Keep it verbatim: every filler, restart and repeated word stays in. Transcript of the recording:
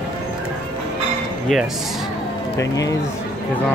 Yes, beignets is on.